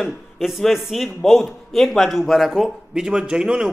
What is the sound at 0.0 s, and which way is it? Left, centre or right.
A man's voice, centre.